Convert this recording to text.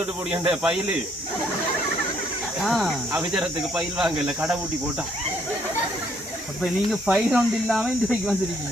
பொடியண்ட பயிலு. அவசரத்துக்கு பயில் வாங்கல, கடை ஊட்டி போட்டா. அப்ப நீங்க பயிர் ஒன்று இல்லாம இந்த வரைக்கும் வந்துருக்கீங்க.